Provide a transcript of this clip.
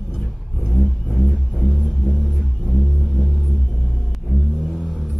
(no speech)